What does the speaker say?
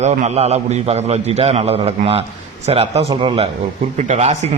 ஏதோ ஒரு நல்ல ஆளாக பிடிச்சி பக்கத்தில் வச்சுக்கிட்டா நல்லது நடக்குமா? சார் அதான் சொல்கிறேன்ல, ஒரு குறிப்பிட்ட ராசிக்கு.